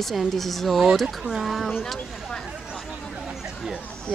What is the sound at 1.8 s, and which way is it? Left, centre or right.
Speech, centre.